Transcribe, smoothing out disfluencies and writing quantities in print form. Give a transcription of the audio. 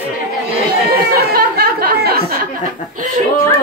Oh.